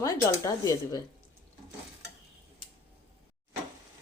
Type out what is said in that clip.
জলটা দিয়ে দেবে।